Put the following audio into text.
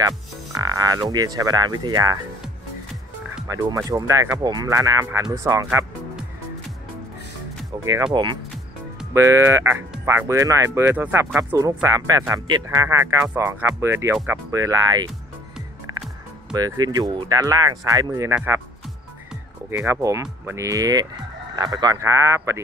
กับ โรงเรียนชัยบาดาลวิทยา มาดูมาชมได้ครับผมร้านอาร์มผ่านมือสองครับ โอเคครับผม เบอร์อ่ะฝากเบอร์หน่อยเบอร์โทรศัพท์ครับ0638375592ครับเบอร์เดียวกับเบอร์ไลน์ เบอร์ขึ้นอยู่ด้านล่างซ้ายมือนะครับ โอเคครับผมวันนี้ลาไปก่อนครับสวัสดี